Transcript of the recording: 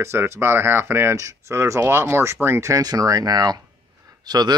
I said, it's about a half an inch. So there's a lot more spring tension right now. So this